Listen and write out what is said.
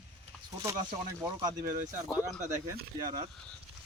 ছোট গাছে অনেক বড় কাঁদি বের হয়েছে। আর বাগানটা দেখেন পেয়ারার।